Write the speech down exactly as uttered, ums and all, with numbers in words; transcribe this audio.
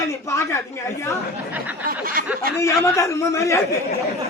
நீ பாக்காதீங்க ஐயா, அது ஏமாத்தாருமா மாதிரியா இருக்கு.